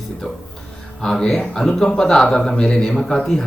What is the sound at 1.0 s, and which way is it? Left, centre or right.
Speech, centre.